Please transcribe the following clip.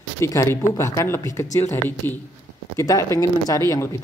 3000 bahkan lebih kecil dari Q. Kita ingin mencari yang lebih